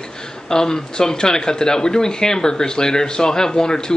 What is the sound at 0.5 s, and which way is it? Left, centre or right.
Speech, centre.